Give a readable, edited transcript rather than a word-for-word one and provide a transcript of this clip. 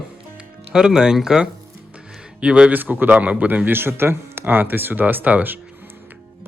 Гарненька. І вивіску куди ми будемо вішати? А, ти сюди ставиш.